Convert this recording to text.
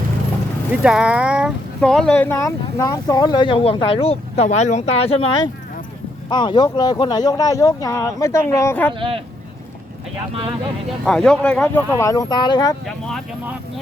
พี่จ๋าซ้อนเลยน้ำซ้อนเลยอย่าห่วงถ่ายรูปถวายหลวงตาใช่ไหม อ้าวยกเลยคนไหนยกได้ยกอย่าไม่ต้องรอครับ ขยับมา ยกเลยครับ ยกถวายหลวงตาเลยครับ อย่าหมอบอย่าหมอบ